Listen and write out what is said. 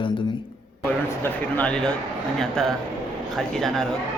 तुम्ही वरून सुद्धा फिरून आलेलो आहोत आणि आता खालती जाणार आहोत.